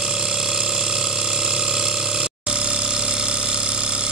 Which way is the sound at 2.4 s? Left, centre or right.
Right.